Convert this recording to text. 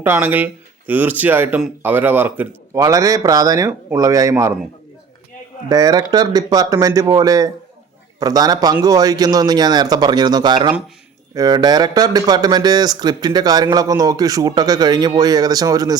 ഷൂട്ടാണെങ്കിൽ തീർച്ചയായിട്ടും അവരുടെ വർക്ക് വളരെ പ്രാധാന്യം ഉള്ളവയായി മാറുന്നു. ഡയറക്ടർ ഡിപ്പാർട്ട്മെൻറ്റ് പോലെ പ്രധാന പങ്ക് വഹിക്കുന്നു എന്ന് ഞാൻ നേരത്തെ പറഞ്ഞിരുന്നു. കാരണം ഡയറക്ടർ ഡിപ്പാർട്ട്മെൻറ്റ് സ്ക്രിപ്റ്റിന്റെ കാര്യങ്ങളൊക്കെ നോക്കി ഷൂട്ടൊക്കെ കഴിഞ്ഞ് പോയി ഏകദേശം ഒരു